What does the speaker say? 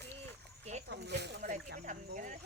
ที่เจ๊ถุงอะไรที่ไปทำกันนะ